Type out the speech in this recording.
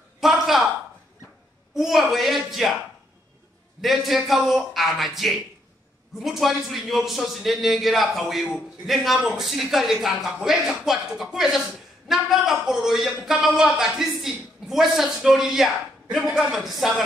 Paka UWA bwe yajja neteekawo amagye. Lumu twali tulinnya olusozi nenengera akaweewo, neŋŋamba omusirikale, leka nkagobe, nkakwate tokakuba esasi. Nagamba, "Kololo ye mukama wange, at least nkuwa esasi n'olirya." Ne mugamba nti saagala.